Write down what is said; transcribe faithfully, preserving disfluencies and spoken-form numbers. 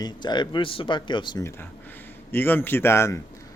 짧을 수밖에 없습니다. 이건 비단.